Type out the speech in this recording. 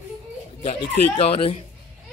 Got the cake on it.